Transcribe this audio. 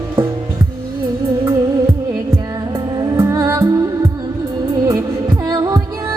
พี่จัง พี่แถวยา